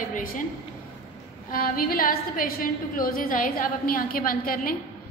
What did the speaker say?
Vibration. We will ask the patient to close his eyes. आप अपनी आंखें बंद कर लें।